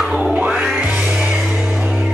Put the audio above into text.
Away.